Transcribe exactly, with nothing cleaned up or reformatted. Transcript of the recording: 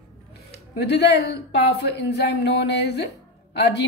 With the help of enzyme known as arginine.